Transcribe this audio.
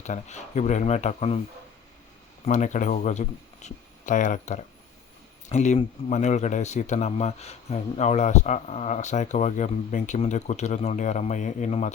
ಇಬ್ಬರು ಹೆಲ್ಮೆಟ್ ಹಾಕೊಂಡು ಮನೆ ಕಡೆ ಹೋಗೋದಕ್ಕೆ ತಯಾರಾಗ್ತಾರೆ. ಇಲ್ಲಿ ಮನೆ ಒಳಗಡೆ ಸೀತನ ಅಮ್ಮ ಅವಳ ಅಸಹಾಯಕವಾಗಿ ಬೆಂಕಿ ಮುಂದೆ ಕೂತಿರೋದು ನೋಡಿ ಅವರಮ್ಮ ಏನು.